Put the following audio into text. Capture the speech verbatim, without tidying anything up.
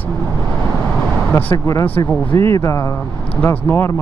da segurança envolvida, das normas.